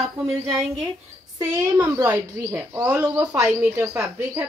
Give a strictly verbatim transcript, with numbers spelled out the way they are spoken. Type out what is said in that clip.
आपको मिल जाएंगे। Same embroidery है, all over five metre fabric है।